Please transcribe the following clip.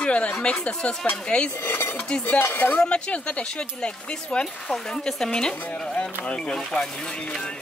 That makes the saucepan, guys. It is the raw materials that I showed you, like this one. Hold on just a minute.